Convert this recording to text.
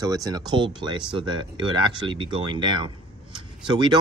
So it's in a cold place so that it would actually be going down. So we don't.